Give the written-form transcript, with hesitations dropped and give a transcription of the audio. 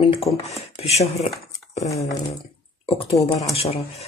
منكم في شهر أكتوبر 10.